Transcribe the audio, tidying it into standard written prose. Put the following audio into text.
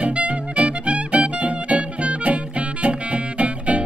(no speech)